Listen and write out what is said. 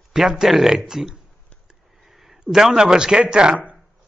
Piattelletti. Da una vaschetta.